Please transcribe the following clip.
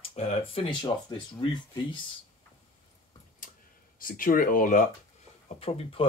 Finish off this roof piece, secure it all up. I'll probably put